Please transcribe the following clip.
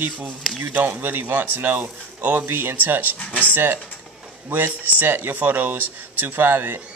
People you don't really want to know or be in touch with, set your photos to private.